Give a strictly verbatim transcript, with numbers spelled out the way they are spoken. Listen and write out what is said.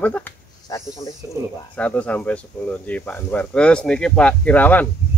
Satu sampai sepuluh, Pak. satu sampai sepuluh nggih, Pak Anwar. Terus niki Pak Irawan.